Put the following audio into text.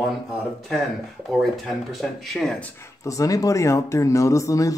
1 out of 10, or a 10% chance. Does anybody out there notice anything?